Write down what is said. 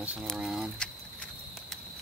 Messing around.